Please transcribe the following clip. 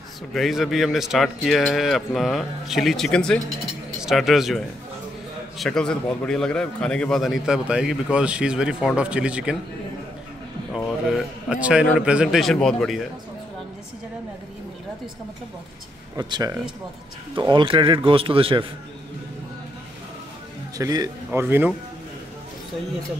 So guys, अभी हमने start किया है अपना चिली चिकन से। स्टार्टर्स जो हैं, शक्ल से तो बहुत बढ़िया लग रहा है। खाने के बाद अनीता बताएगी because she is very fond of chilli chicken. और अच्छा, इन्होंने प्रेजेंटेशन बहुत बढ़िया है। जैसी जगह में अगर ये मिल रहा है तो इसका मतलब बहुत अच्छा। अच्छा है। टेस्ट बहुत अच्छा। तो all credit goes to the chef. चलिए, और वीनू? सही है सब।